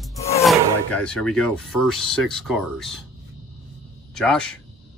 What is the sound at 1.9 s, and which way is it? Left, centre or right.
Speech, centre.